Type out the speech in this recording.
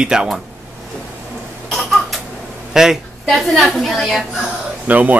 Eat that one. Hey. That's enough, Amelia. No more.